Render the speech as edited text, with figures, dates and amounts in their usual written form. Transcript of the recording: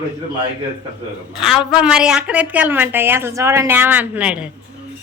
అబ్బా, మరి ఎక్కడ ఎత్తుకెళ్ళమంటాయి అసలు? చూడండి ఏమంటున్నాడు.